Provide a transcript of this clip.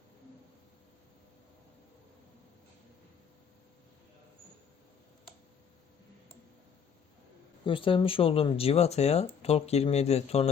Göstermiş olduğum civataya Torx 27 torna.